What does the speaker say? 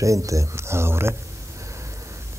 Aure.